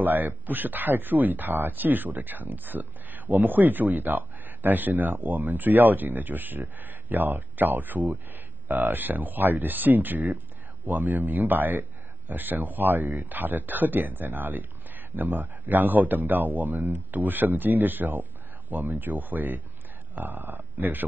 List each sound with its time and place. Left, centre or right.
0.0 s speech: right